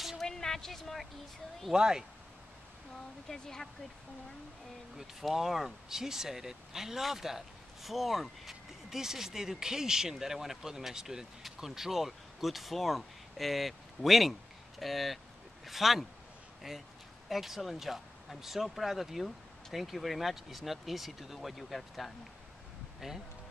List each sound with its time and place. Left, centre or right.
0.2 s a sound: centre
1.7 s speech: centre
3.3 s speech: centre
4.9 s speech: centre